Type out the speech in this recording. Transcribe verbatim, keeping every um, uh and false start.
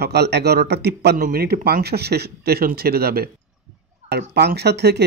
সকাল এগারোটা তিপ্পান্ন মিনিটে পাংশা স্টেশন ছেড়ে যাবে। আর পাংশা থেকে।